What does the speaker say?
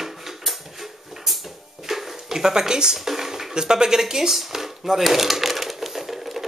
Give Papa a kiss? Does Papa get a kiss? Not even.